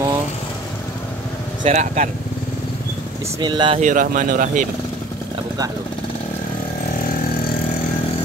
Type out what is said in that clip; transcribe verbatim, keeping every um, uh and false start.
Mau serakkan. Bismillahirrahmanirrahim. Kita buka dulu.